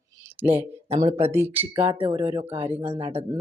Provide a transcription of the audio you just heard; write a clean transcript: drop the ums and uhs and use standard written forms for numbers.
അല്ലേ? നമ്മൾ പ്രതീക്ഷിക്കാത്ത ഓരോരോ കാര്യങ്ങൾ നടന്ന്.